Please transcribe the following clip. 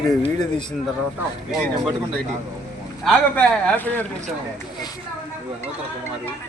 Video తీసిన తర్వాత. నూతన కుమారు.